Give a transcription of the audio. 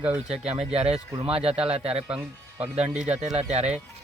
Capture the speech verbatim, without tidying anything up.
ગયું છે કે અમે જ્યારે સ્કૂલમાં જતા ત્યારે પગ પગદંડી જતેલા ત્યારે.